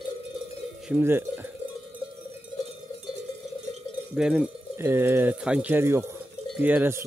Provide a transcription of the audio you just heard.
Şimdi benim tanker yok. Bir yere.